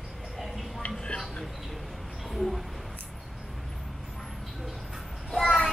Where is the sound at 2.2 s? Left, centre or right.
Centre.